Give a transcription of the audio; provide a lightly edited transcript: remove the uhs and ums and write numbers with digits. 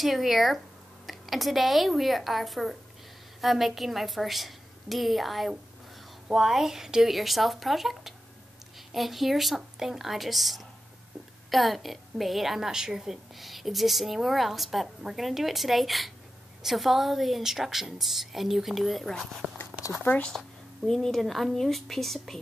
Two here, and today we are for making my first DIY do-it-yourself project. And here's something I just made. I'm not sure if it exists anywhere else, but we're going to do it today. So follow the instructions and you can do it right. So first, we need an unused piece of paper.